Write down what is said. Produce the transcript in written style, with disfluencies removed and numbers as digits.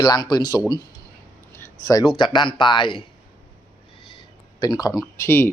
รางปืนศูนย์ ใส่ลูกจากด้านปลาย เป็นของที่